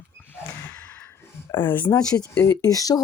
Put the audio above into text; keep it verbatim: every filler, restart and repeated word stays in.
Е, Значить, е, із чого